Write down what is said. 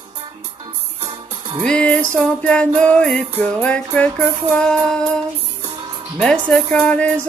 Lui et son piano, il pleurait quelquefois, mais c'est quand les